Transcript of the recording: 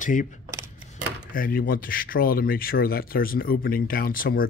Tape, and you want the straw to make sure that there's an opening down somewhere.